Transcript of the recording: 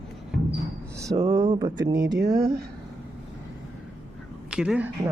So balcony dia. Okey dia.